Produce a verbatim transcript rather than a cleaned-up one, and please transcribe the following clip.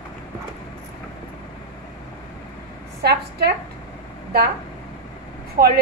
Subtract the following.